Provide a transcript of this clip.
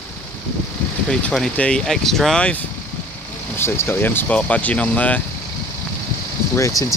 320d xDrive. Obviously it's got the M Sport badging on there. Rear tinted.